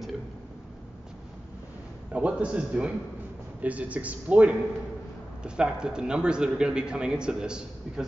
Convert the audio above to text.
To. Now what this is doing is it's exploiting the fact that the numbers that are going to be coming into this, because